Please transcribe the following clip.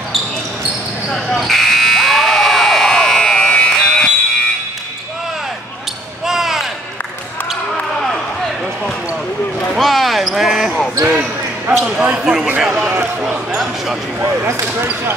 Why, man? Oh, man. You know what happened? He shot you wide. That's a great shot.